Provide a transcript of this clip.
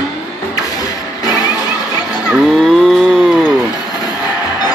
Ooh.